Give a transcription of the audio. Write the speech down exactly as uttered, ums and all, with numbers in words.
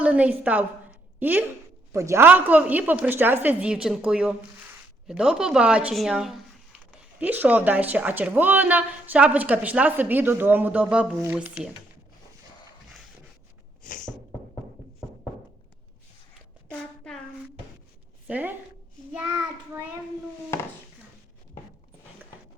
Став і подякував, і попрощався з дівчинкою. До побачення. Пішов далі, а червона шапочка пішла собі додому до бабусі. Хто там? Це Я твоя внучка.